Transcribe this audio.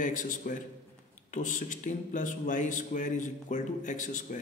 X square, तो 16 plus y square is equal to x square.